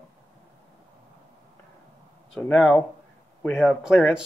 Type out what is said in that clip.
So now we have clearance.